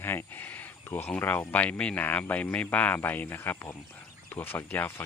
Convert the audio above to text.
ให้ ถั่วของเราใบไม่หนาใบไม่บ้าใบนะครับผมถั่วฝักยาวฝัก